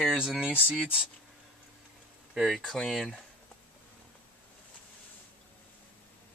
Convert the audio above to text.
Hairs in these seats. Very clean.